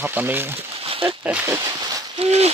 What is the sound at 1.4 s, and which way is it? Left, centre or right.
Speech, right.